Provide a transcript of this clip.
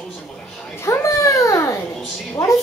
Come on! What is